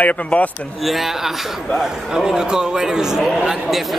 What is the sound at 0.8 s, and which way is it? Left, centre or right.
A man's voice, centre.